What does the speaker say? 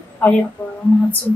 Aya pa, ma tsun.